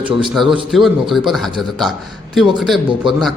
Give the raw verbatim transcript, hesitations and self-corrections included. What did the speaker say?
ચોવીસના રોજ તેઓ નોકરી પર હાજર હતા. તે વખતે બપોરના.